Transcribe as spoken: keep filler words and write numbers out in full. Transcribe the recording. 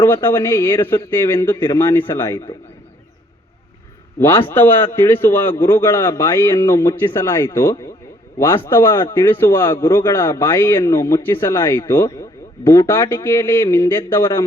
ಪರ್ವತವನ್ನೇ ಏರಿಸುತ್ತೇವೆಂದು ತೀರ್ಮಾನಿಸಲಾಯಿತು. ವಾಸ್ತವ ತಿಳಿಸುವ ಗುರುಗಳ ಬಾಯಿಯನ್ನು ಮುಚ್ಚಿಸಲಾಯಿತು. ವಾಸ್ತವ ತಿಳಿಸುವ ಗುರುಗಳ ಬಾಯಿಯನ್ನು ಮುಚ್ಚಿಸಲಾಯಿತು. ಬೂಟಾಟಿಕೆಯಲ್ಲಿ ಮಿಂದೆದ್ದವರ.